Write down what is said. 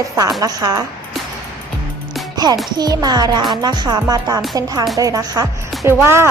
73 นะคะ แผนที่มาร้านนะคะมาตามเส้นทางเลยนะคะ หรือว่า